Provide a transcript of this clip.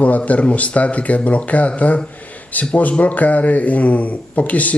La termostatica è bloccata, si può sbloccare in pochissimi